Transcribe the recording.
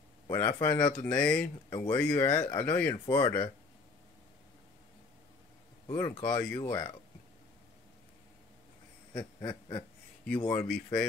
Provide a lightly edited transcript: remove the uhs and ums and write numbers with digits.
When I find out the name and where you're at, I know you're in Florida. We're gonna call you out. You want to be famous.